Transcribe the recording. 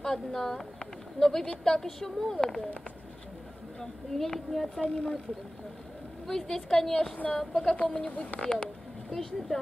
Одна? Но вы ведь так еще молоды. У меня нет ни отца, ни матери. Вы здесь, конечно, по какому-нибудь делу. Точно так.